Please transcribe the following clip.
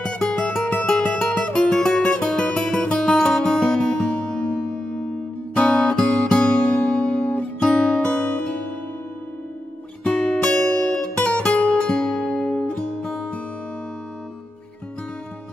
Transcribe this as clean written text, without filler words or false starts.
(no speech)